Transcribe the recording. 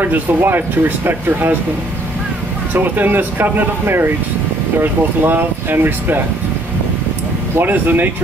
Encourages the wife to respect her husband. So within this covenant of marriage, there is both love and respect. What is the nature